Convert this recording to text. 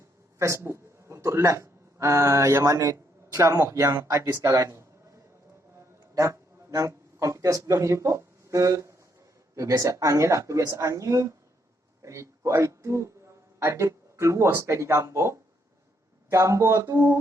Facebook untuk live yang mana ceramah yang ada sekarang ni. Dan komputer sebelah ni juga kebiasaannya lah, kebiasaannya kalau ikut hari tu ada keluar sekali gambar. Gambar tu.